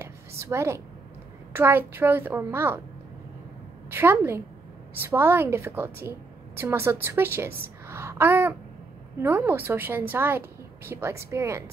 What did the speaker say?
Sweating, dry throat or mouth, trembling, swallowing difficulty, to muscle twitches are normal social anxiety people experience.